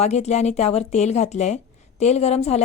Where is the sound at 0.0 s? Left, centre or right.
Left.